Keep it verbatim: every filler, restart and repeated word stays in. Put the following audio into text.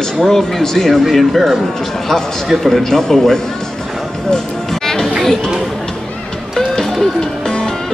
World Museum in Baraboo, just a hop, skip, and a jump away.